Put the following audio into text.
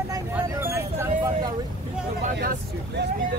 Please be there.